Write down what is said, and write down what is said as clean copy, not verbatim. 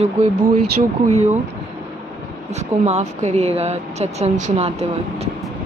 जो कोई भूल चूक हुई हो उसको माफ़ करिएगा सत्संग सुनाते वक्त।